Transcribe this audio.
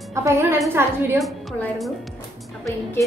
അപ്പൊ എങ്ങനെയുണ്ടായിരുന്നു challenge video? കൊള്ളായിരുന്നു. അപ്പൊ എനിക്ക്